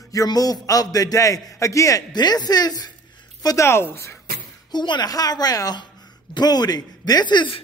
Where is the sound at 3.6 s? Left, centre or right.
Left.